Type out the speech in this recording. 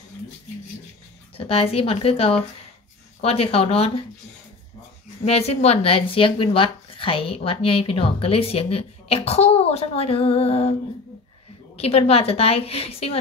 สไตล์ซีมอนคือเก่า ก่อนที่เขานอน แม่ซิมอนเสียงเป็นหวัดไข้หวัดใหญ่พี่น้องก็เลยเสียงเอ็กโคสักหน่อยเด้อ คลิปเป็นว่าจะตายซิมอน